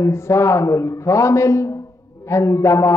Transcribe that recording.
الإنسان الكامل عندما.